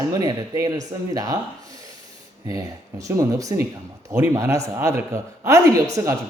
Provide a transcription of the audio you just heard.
할머니한테 떼를 씁니다. 예, 요즘은 없으니까 뭐 돈이 많아서 아들이 없어가지고.